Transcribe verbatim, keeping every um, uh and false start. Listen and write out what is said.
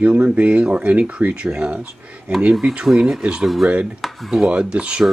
Human being or any creature has, and in between it is the red blood that serves.